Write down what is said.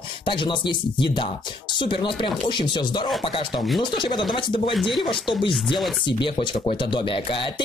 Также у нас есть еда. Супер, у нас прям очень все здорово пока что. Ну что ж, ребята, давайте добывать дерево, чтобы сделать себе хоть какой-то домик.